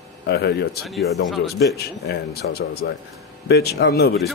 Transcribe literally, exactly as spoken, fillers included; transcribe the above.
I heard you're, you're Dong Zhuo's bitch. And Cao Cao was like, bitch, I'm nobody's.